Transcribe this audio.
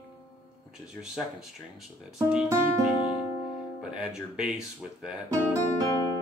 which is your second string, so that's D, E, B, but add your bass with that.